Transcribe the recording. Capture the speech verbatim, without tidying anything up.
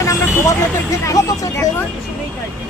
আমরা ফুচকা খেতে দাঁড়িয়েছি, দেখো।